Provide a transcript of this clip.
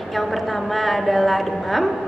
Yang pertama adalah demam.